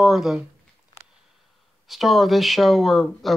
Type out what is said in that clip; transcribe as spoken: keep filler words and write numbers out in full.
The star of this show, or of